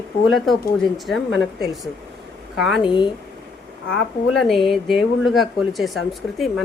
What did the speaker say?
పూలతో పూజించడం మనకు తెలుసు. కానీ ఆ పూలనే దేవుళ్ళుగా కొలిచే సంస్కృతి మన.